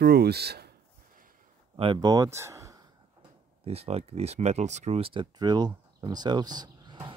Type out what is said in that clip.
Screws I bought, these metal screws that drill themselves.